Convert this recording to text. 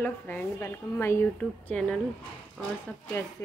Hello friend, welcome my YouTube channel. और सब कैसे?